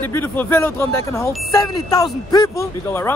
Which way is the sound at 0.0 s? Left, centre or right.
Centre.